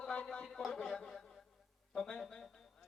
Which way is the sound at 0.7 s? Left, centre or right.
Centre.